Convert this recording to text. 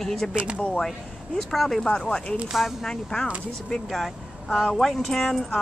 He's a big boy. He's probably about, what, 85, 90 pounds. He's a big guy. White and tan.